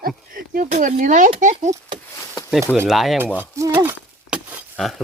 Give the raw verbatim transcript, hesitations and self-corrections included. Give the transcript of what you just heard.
อยู่ปืนนี่เลย ในผืนหลายแห่งบ่ ฮะ